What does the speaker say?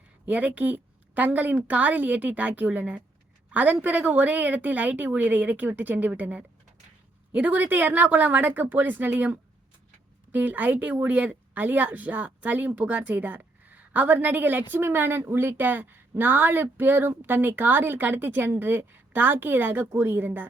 இறக்கி தங்களின் காரில் ஏற்றி தாக்கியுள்ளனர். அதன் பிறகு ஒரே இடத்தில் ஐடி ஊழியரை இறக்கிவிட்டு சென்று விட்டனர். இதுகுறித்து எர்ணாகுளம் வடக்கு போலீஸ் நிலையத்தில் ஐடி ஊழியர் அலியா ஷா சலீம் புகார் செய்தார். அவர் நடிகை லட்சுமி மேனன் உள்ளிட்ட 4 பேரும் தன்னை காரில் கடத்தி சென்று தாக்கியதாக கூறியிருந்தார்.